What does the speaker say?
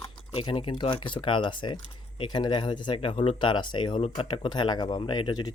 এখানে কিন্তু আর কিছু কাজ আছে। এখানে দেখা যাচ্ছে একটা হলুদ তার আছে, এই হলুদ তারটা কোথায় লাগাবো আমরা? এটা যদি